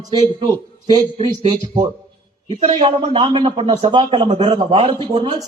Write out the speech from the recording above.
Stage 2, stage 3, stage 4. இத்தனை காலமா நாம் என்ன பண்ணோம்? செவ்வாய்க்கிழமை விரதம், வாரத்துக்கு ஒரு நாள்.